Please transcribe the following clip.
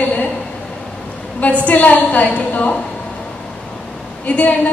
But still I'll try to talk. ఇది.